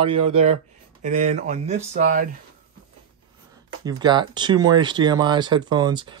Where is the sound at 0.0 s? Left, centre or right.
Centre.